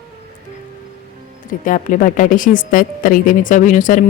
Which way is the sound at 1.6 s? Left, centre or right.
Left.